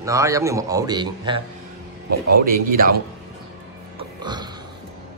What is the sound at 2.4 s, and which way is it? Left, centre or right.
Speech, right.